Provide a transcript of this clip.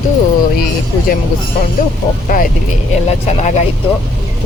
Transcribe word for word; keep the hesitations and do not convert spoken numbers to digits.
ಈ ಪೂಜೆ ಮುಗಿಸ್ಕೊಂಡು ಹೋಗ್ತಾ ಇದ್ದೀವಿ. ಎಲ್ಲ ಚೆನ್ನಾಗಾಯಿತು.